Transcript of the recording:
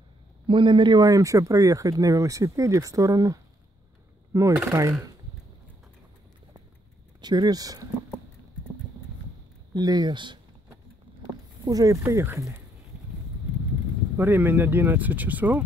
Мы намереваемся проехать на велосипеде в сторону Нойхайм через лес. Уже и поехали. Время 11 часов.